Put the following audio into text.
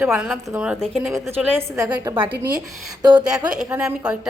বানালাম, তো তোমরা দেখে নেবে। তো চলে এসেছে দেখো একটা বাটি নিয়ে। তো দেখো এখানে আমি কয়েকটা।